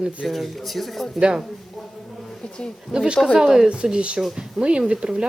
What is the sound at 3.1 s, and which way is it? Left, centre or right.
Speech, right.